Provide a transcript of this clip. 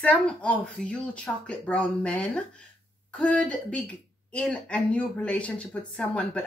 Some of you chocolate brown men could be in a new relationship with someone, but